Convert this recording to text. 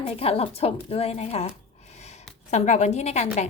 ในการรับชมด้วยนะคะ สำหรับวันที่ในการแบ่ง